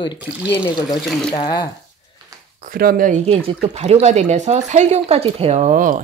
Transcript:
이렇게 EM액을 넣어줍니다. 그러면 이게 이제 또 발효가 되면서 살균까지 돼요.